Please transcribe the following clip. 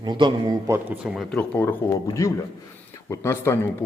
Ну, в даному випадку це у мене трьохповерхова будівля. От на останньому